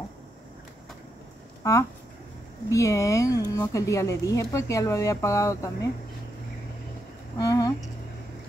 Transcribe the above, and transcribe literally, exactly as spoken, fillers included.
Ah, bien, no que el día le dije pues que ya lo había pagado también. Ajá.